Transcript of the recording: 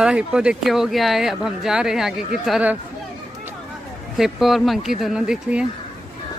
Hippo देख के हो गया है, अब हम जा रहे हैं आगे की तरफ। हिप्पो और मंकी दोनों देख लिए।